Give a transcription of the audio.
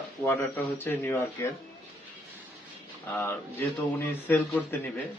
অর্ডারটা হচ্ছে নিউ ইয়র্কের, আর যেহেতু উনি সেল করতে নিবে।